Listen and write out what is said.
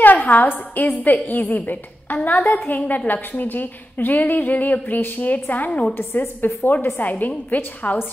Your house is the easy bit. Another thing that Lakshmiji really, really appreciates and notices before deciding which house